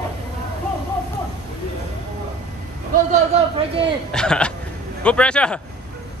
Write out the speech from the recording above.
Go, go, go, Pressure. Good pressure.